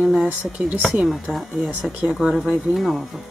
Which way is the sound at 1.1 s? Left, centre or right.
Centre.